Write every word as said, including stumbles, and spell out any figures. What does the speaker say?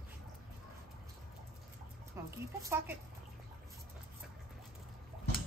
Smokey pickpocket.